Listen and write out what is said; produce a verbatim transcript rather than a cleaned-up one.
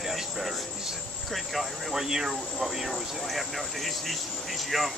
He's, he's, he's a great guy, really. What year? What year was it? I have no idea. He's, he's, he's young.